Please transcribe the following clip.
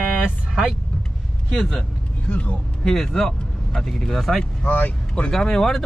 す。はい。ヒューズ。ヒューズを。ヒューズを買ってきてください。はい。これ画面割れて。